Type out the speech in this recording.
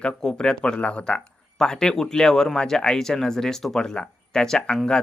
एका कोपऱ्यात पडला होता. पहाटे उठल्यावर माझ्या आईच्या नजरेस तो पडला. त्याच्या अंगात.